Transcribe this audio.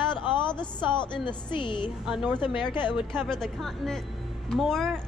All the salt in the sea on North America, it would cover the continent more